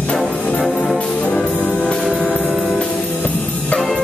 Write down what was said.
(no speech)